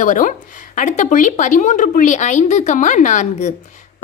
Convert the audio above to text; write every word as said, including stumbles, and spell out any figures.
வரும். அடுத்த புள்ளி பதிமூன்று புள்ளி ஐந்து கமா நான்கு.